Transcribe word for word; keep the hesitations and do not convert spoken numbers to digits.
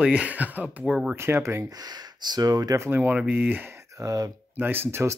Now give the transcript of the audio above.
Up where we're camping. So definitely wanna be, uh, nice and toasty.